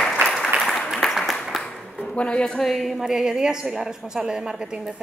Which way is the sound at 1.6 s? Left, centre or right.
Centre.